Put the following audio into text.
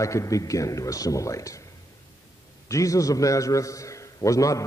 I could begin to assimilate. Jesus of Nazareth was not